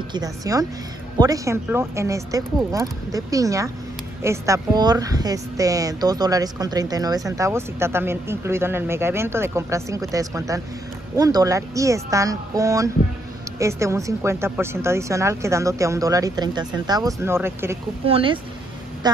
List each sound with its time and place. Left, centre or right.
0.1 s speech: centre
18.0 s speech: right